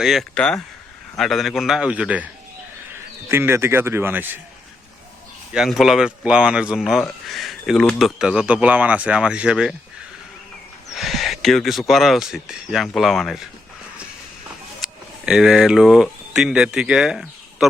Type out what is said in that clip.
এই একটা আরটা জানি কোনটা, ওই জোটে তিনটা থেকে এতটি বানাইছে। ইয়াং পোলাবের পোলামানের জন্য এগুলো উদ্যোক্তা, যত পোলামান আছে আমার হিসেবে কেউ কিছু করা উচিত ইয়াং পোলামানের। এটা এলো তিনটে থেকে তোর।